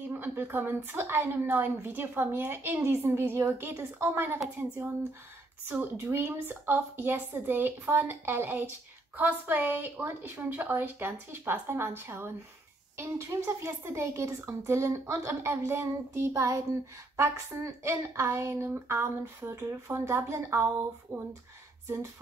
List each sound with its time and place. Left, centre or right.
0.3 s a woman's voice: right
5.7 s a woman's voice: right